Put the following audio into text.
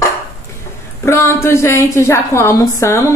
Pronto, gente, já almoçamos.